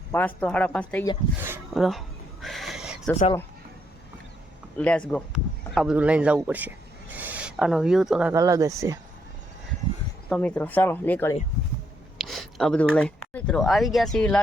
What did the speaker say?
5 તો 5:30 થઈ ગયા. તો ચાલો, let's go. આ બધું લઈને જવું પડશે. આનો વ્યૂ તો કાંઈક અલગ જ છે. તો મિત્રો, ચાલો નીકળીએ આ બધું લઈ. મિત્રો, આવી ગયા છે.